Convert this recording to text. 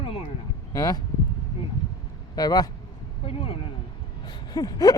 นละมั้งนั่นน่ะ ฮะ นู่นน่ะ ใช่ปะ ไปนู่นแล้วนั่นน่ะ